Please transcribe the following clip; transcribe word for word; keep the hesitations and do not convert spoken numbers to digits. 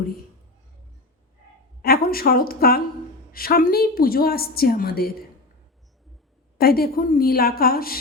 এখন শরৎকাল, সামনেই পুজো আসছে আমাদের, তাই দেখুন নীল আকাশ।